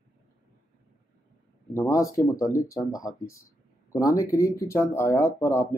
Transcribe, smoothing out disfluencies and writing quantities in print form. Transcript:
नमाज के मुतल्लिक चंद अहादीस। कुरान करीम की चंद आयात पर आपने।